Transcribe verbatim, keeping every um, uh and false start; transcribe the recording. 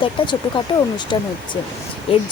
একটা ছোটোখাটো অনুষ্ঠান হচ্ছে। এর।